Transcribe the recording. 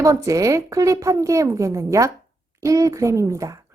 세 번째, 클립 한 개의 무게는 약 1g입니다.